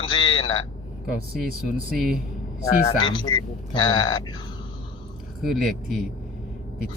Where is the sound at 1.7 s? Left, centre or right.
Right.